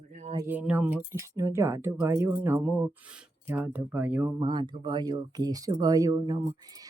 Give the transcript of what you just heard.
হরায় নম কৃষ্ণ যাদবায় নমো, যাদবায় মাধবায় কেশবায় নম।